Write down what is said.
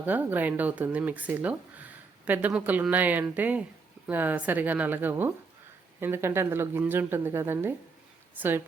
Grind అవుతుంది మిక్సీలో. పెద్ద ముక్కలు ఉన్నాయంటే సరిగా నలగవు, ఎందుకంటే అందులో గింజ ఉంటుంది కదండి. సో.